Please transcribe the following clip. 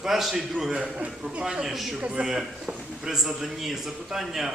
Перше і друге прохання, щоб при заданні запитання.